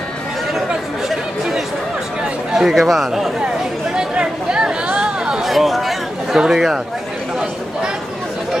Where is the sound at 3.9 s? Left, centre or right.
Centre.